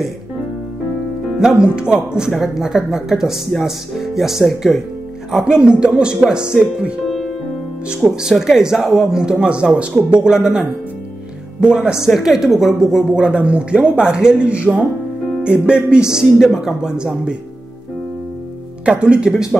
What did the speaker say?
Na mutu oyo akufi na kati ya cercueil. Après mutu yango sikoyo asekwi, sikoyo cercueil eza awa, mutu yango aza awa. Sikoyo bokolanda nani? Bokolanda cercueil to bokolanda mutu yango? Bareligion ebebisi nde makambo ya Nzambe. Catholique ebebisi.